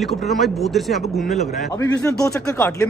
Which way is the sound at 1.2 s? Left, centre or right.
Left.